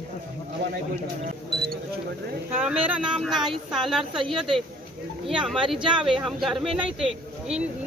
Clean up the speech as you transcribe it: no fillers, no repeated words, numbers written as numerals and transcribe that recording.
हाँ, मेरा नाम नाई सालार सैयद है। ये हमारी जाव है, हम घर में नहीं थे। इन।